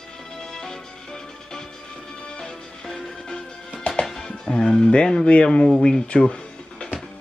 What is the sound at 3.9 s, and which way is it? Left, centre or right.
Speech, centre.